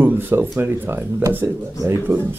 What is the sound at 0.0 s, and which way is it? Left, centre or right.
Speech, right.